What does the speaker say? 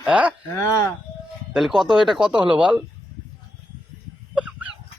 হ্যাঁ। হ্যাঁ। তাহলে কত, এটা কত হলো বল?